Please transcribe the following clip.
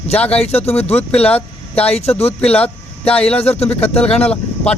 ज्या गाईचं तुम्ही दूध पिलात, त्या आईचं दूध पिलात, त्या आईला जर तुम्ही कत्तलखान्याला.